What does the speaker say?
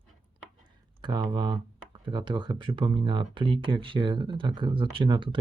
Kawa, która trochę przypomina plik, jak się tak zaczyna tutaj.